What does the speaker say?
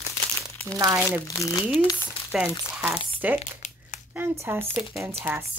9 of these. Fantastic. Fantastic, fantastic.